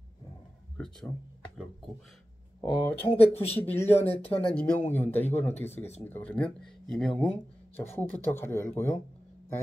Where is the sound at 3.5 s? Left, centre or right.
Centre.